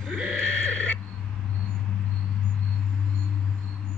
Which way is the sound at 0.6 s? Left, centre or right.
Left.